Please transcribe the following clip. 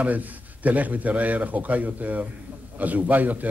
הארץ תלך ותראה רחוקה יותר, עזובה יותר.